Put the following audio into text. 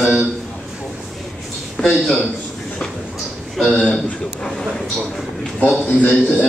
Peter, wat in deze